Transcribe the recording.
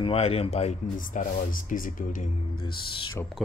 Why I didn't buy it is that I was busy building this shop.